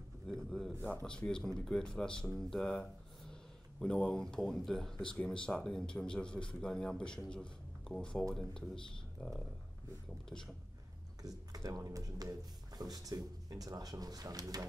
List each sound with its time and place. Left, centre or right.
0.3 s a sound: centre
1.0 s speech: centre
11.2 s speech: right